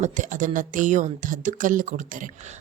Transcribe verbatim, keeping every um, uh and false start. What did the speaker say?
ಮತ್ತು ಅದನ್ನು ತೇಯೋ ಅಂತಹದ್ದು ಕಲ್ಲು ಕೊಡ್ತಾರೆ.